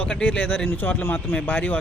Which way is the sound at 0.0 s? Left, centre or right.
Left.